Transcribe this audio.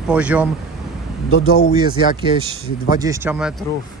Poziom do dołu jest jakieś 20 metrów.